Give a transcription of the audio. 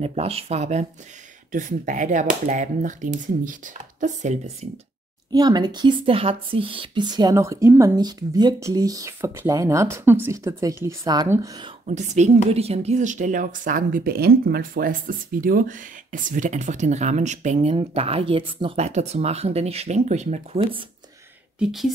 Blushfarbe, dürfen beide aber bleiben, nachdem sie nicht dasselbe sind. Ja, meine Kiste hat sich bisher noch immer nicht wirklich verkleinert, muss ich tatsächlich sagen. Und deswegen würde ich an dieser Stelle auch sagen, wir beenden mal vorerst das Video. Es würde einfach den Rahmen sprengen, da jetzt noch weiterzumachen, denn ich schwenke euch mal kurz. Die Kiste